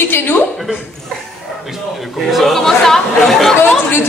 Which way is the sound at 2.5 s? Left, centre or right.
Centre.